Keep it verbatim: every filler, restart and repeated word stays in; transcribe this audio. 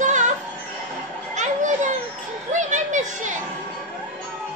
Off, I would um complete my mission.